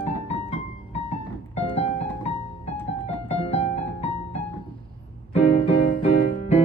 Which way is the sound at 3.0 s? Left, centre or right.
Centre.